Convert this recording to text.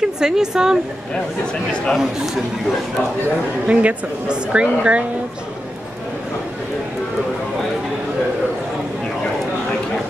Can send you some. Yeah, we can send you stuff. We can get some screen grabs. There you go. Thank you.